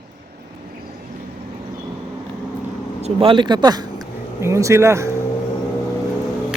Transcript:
So balik na ta. Ingon sila.